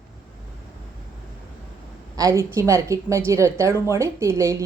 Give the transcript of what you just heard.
આ રીતથી માર્કેટમાં જે રતાળું મળે તે લઈ.